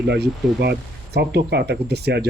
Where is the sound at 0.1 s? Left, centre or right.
Right.